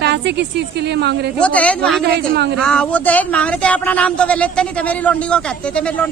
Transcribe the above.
पैसे किस चीज के लिए मांग रहे थे? वो दहेज मांग रहे थे। हाँ, वो दहेज मांग रहे थे। अपना नाम तो वे लेते नहीं थे, मेरी लोंडी को कहते थे, मेरी लोंडी।